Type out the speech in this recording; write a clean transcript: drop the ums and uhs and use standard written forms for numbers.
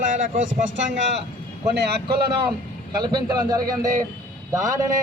స్పష్టంగా కొన్ని హక్కులను కల్పించడం జరిగింది. దానిని.